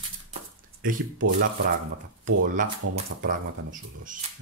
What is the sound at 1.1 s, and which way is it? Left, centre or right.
Speech, right.